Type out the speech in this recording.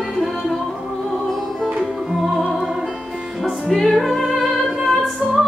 In an open heart, a spirit that's